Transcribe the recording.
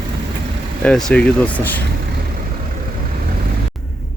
Evet sevgili dostlar.